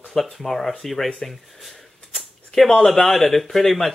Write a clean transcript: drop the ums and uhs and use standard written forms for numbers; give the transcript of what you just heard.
Clipped from RC Racing. This came all about it. It pretty much